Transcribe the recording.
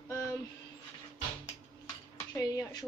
Show you the actual.